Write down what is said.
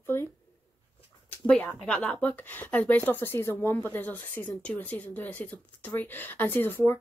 Hopefully. But yeah, I got that book. It's based off of season 1, but there's also season 2 and season 3 and season 3 and season 4.